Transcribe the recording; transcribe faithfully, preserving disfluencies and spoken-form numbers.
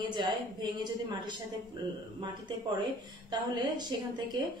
যায়, ভেঙে যদি মাটির সাথে মাটিতে পড়ে, তাহলে সেখান থেকে।